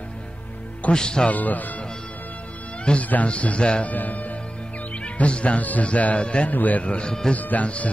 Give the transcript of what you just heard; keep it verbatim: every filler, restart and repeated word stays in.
Kuş sağlık bizden size, bizden size den veririz, bizden size.